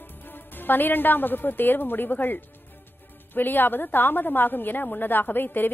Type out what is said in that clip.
12ஆம் வகுப்பு தேர்வு முடிவுகள் வெளியாவது தாமதமாகும் என முன்னதாகவே.